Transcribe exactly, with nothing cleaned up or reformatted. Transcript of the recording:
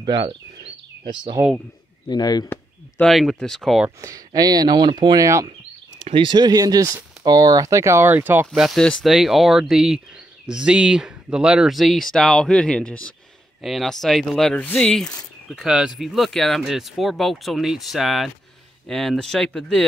About it. That's the whole, you know, thing with this car. And I want to point out these hood hinges are, I think I already talked about this, they are the Z, the letter Z style hood hinges. And I say the letter Z because if you look at them, it's four bolts on each side, and the shape of this.